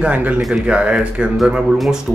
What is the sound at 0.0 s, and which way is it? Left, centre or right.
Speech, right.